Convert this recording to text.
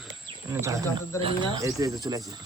এই তো চলে আসি।